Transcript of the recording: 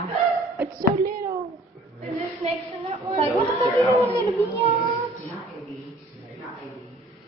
It's so little. Is there snakes in that one? Like, what the little biatch? Not 80. Not 80.